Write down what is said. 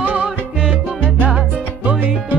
Que tú me das, todito.